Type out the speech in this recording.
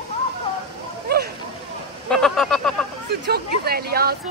Su çok güzel ya. Su.